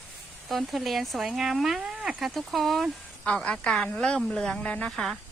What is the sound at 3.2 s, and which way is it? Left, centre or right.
A woman's voice, centre.